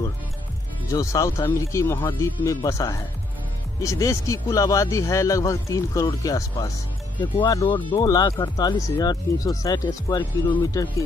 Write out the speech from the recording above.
जो साउथ अमेरिकी महाद्वीप में बसा है। इस देश की कुल आबादी है लगभग 3 करोड़ के आसपास। Ecuador 2,48,360 square kilometre के।